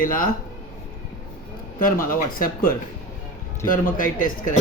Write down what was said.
गेला तर मला व्हॉट्सॲप कर, तर मग काही टेस्ट करायची.